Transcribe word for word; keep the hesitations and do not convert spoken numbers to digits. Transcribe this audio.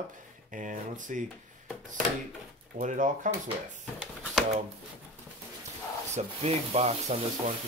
And let's see, see what it all comes with. So it's a big box on this one.